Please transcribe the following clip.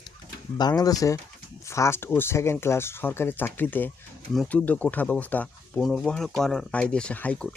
বাংলাদেশে ফার্স্ট ও second class সরকারি চাকরিতে মুক্তিযুদ্ধ কোটা ব্যবস্থা পুনর্বহাল করার রায় দিয়েছে হাইকোর্ট।